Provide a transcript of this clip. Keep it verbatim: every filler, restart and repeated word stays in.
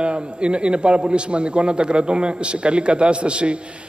Είναι, είναι πάρα πολύ σημαντικό να τα κρατούμε σε καλή κατάσταση.